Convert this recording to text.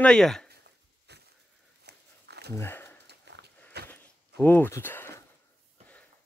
Є. О, тут.